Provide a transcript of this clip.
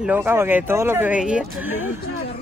Loca porque todo lo que veía.